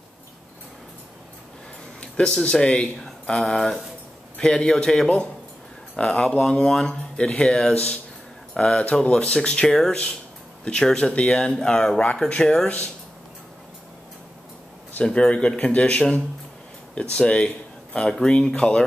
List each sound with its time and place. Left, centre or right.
2.0 s a sound: centre
2.4 s speech: centre
15.0 s speech: centre